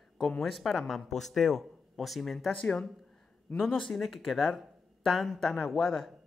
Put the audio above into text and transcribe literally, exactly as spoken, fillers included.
Como es para mamposteo o cimentación, no nos tiene que quedar tan tan aguada.